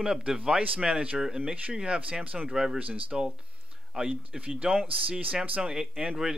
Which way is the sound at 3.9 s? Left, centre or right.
Right.